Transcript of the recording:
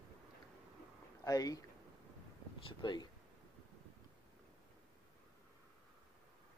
A to B.